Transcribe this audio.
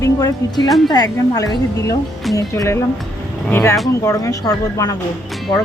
করে ফিরছিলাম, তা একজন ভালোবেসে দিল, নিয়ে চলে এলাম। এটা এখন গরমের শরবত বানাবো, বরফ।